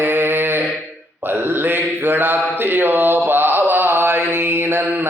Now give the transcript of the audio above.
பள்ளி கிடத்தியோ பாவாய் நீ.